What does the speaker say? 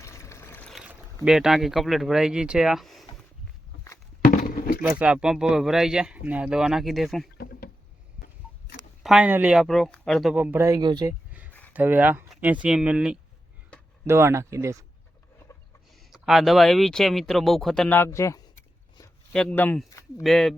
બે ટાંકી કમ્પ્લીટ ભરાઈ ગઈ છે. આ બસ આ પંપ હવે ભરાઈ જાય અને આ દવા નાખી દઈશું. ફાઇનલી આપણો અડધો પંપ ભરાઈ ગયો છે. તો હવે આ 80 mlની દવા નાખી દઈશું. આ દવા એવી છે મિત્રો, બહુ ખતરનાક છે એકદમ. બે.